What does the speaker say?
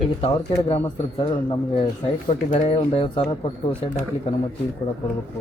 ಈಗ ತಾವರ್ಖೇಡ ಗ್ರಾಮಸ್ಥರು ಸರ್, ನಮಗೆ ಸೈಟ್ ಕೊಟ್ಟಿದ್ದಾರೆ, ಒಂದು 50,000 ಕೊಟ್ಟು ಶೆಡ್ ಹಾಕ್ಲಿಕ್ಕೆ ಅನುಮತಿ ಕೂಡ ಕೊಡಬೇಕು.